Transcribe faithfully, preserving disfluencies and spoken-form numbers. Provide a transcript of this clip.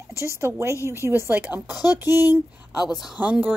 Just the way he, he was like, I'm cooking. I was hungry.